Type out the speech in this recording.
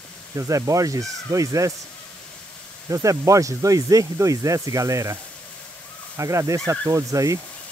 José Borges 2S. José Borges 2E e 2S, galera. Agradeço a todos aí.